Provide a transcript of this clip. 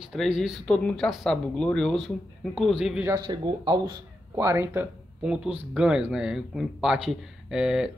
23, isso todo mundo já sabe. O Glorioso, inclusive, já chegou aos 40 pontos ganhos, né? Com empate.